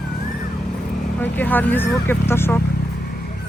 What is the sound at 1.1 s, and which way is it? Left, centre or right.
Speech, centre.